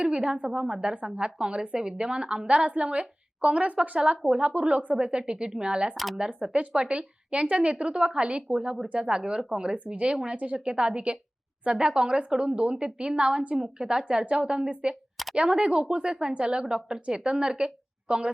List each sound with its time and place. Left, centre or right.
0.0 s a woman's voice: right
2.6 s a woman's voice: right
9.7 s a woman's voice: right